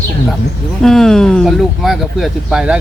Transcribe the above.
กลับอยู่ ก็ลูกมาก็เพื่อสิไปได้